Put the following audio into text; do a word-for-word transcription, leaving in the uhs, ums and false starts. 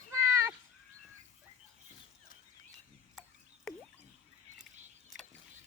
মাছ।